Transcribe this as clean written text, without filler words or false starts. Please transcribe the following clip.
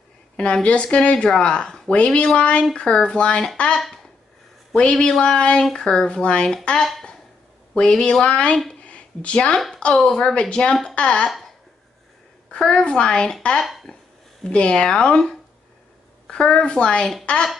And I'm just going to draw wavy line, curved line up, wavy line, curved line up, wavy line, jump over but jump up, curved line up, down, curved line up.